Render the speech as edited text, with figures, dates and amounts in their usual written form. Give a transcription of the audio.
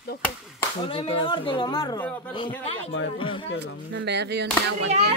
Solo me orden, lo amarro. No me río ni agua.